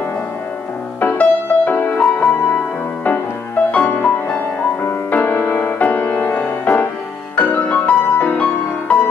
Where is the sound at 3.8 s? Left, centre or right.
Left.